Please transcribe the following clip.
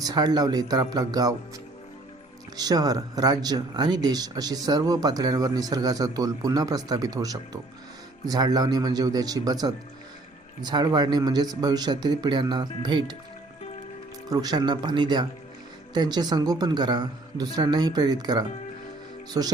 झाड लावले तर आपला गाव, शहर, राज्य आणि देश अशी सर्व पातळ्यांवर निसर्गाचा तोल पुन्हा प्रस्थापित होऊ शकतो. झाड लावणे म्हणजे उद्याची बचत. झाड वाढणे म्हणजेच भविष्यातील पिढ्यांना भेट. वृक्षांना पाणी द्या, त्यांचे संगोपन करा, दुसऱ्यांनाही प्रेरित करा. सोशल.